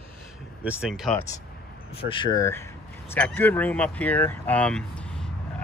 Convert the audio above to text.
This thing cuts for sure. It's got good room up here.